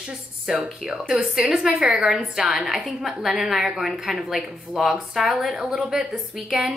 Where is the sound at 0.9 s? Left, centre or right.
Centre.